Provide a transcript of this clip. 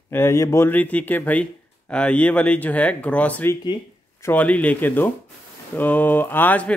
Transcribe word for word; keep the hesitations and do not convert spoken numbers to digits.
ये बोल रही थी कि भाई ये वाली जो है ग्रॉसरी की ट्रॉली लेके दो। तो आज फिर।